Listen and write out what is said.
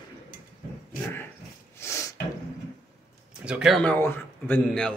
So caramel vanilla.